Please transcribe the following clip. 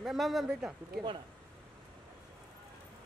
Ma'am ma'am ma'am, wait ना, रुकिए ना।